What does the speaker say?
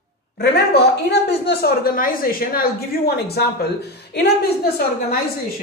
Remember, in a business organization, I'll give you one example. In a business organization,